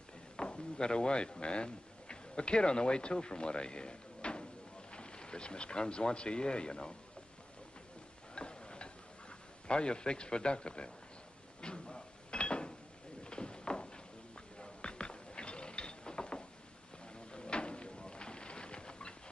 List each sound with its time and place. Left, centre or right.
0.4 s speech: left
8.4 s tick-tock: left
9.7 s speech: left
11.6 s a sound: left
14.6 s mechanisms: left
17.3 s a sound: left